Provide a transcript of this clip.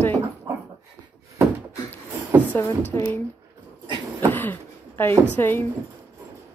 17, 18.